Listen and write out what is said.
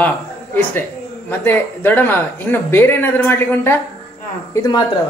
ಇಷ್ಟೇ. ಮತ್ತೆ ದೊಡ್ಡಮ್ಮ, ಇನ್ನು ಬೇರೆ ಏನಾದ್ರು ಮಾಡ್ಲಿಕ್ಕೆ ಉಂಟಾ? ಇದು ಮಾತ್ರ.